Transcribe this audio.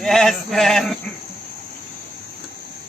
Yes, man.